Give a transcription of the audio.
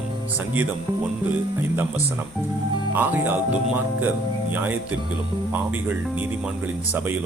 சங்கீதம் 1:5. ஆகையால் துன்மார்க்கர் நியாயத்தீர்ப்பிலும் பாவிகள் நீதிமான்களின் சபையிலும்.